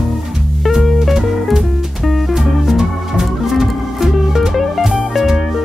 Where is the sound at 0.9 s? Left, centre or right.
Centre.